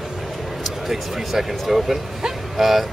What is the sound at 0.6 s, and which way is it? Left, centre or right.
Speech, centre.